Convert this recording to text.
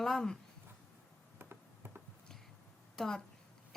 Column dot.